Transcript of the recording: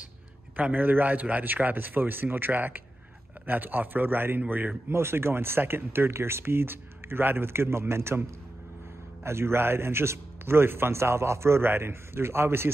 He primarily rides what I describe as flowy Singletrack. That's off-road riding where you're mostly going second and third gear speeds. You're riding with good momentum as you ride, and it's just really fun style of off-road riding. There's obviously